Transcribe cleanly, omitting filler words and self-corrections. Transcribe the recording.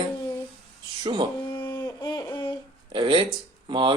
Şu mu? Evet. Mavi.